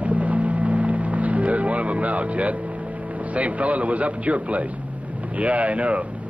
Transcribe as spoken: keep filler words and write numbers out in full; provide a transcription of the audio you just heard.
There's one of them now, Jed. Same fellow that was up at your place. Yeah, I know.